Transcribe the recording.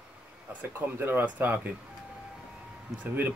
I seh, "Come, General Starkey." Him seh, "Where di